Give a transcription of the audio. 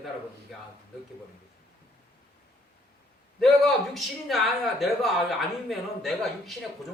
깨달아버린 게 느껴버린 거지. 내가 육신이냐 아니야. 내가 아니면은 내가 육신에 고정.